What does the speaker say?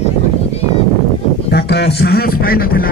ତାଙ୍କ ସାହସ ପାଇନଥିଲା।